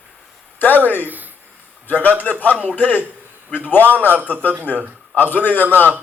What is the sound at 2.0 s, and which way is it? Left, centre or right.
Speech, left.